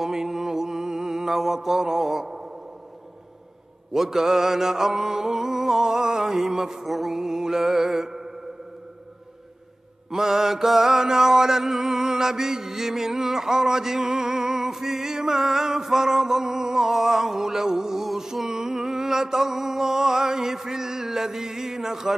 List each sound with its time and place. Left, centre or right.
0.0 s mantra: centre
3.9 s mantra: centre
6.8 s mantra: centre
7.2 s mantra: centre
10.1 s mantra: centre